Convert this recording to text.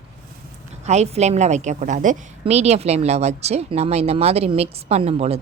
High ஃப்ளேமில் வைக்கக்கூடாது, medium ஃப்ளேமில் வச்சு நம்ம இந்த மாதிரி மிக்ஸ் பண்ணும் பொழுது.